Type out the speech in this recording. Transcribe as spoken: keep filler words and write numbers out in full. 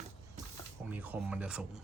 พวกนี้คมมันจะสูง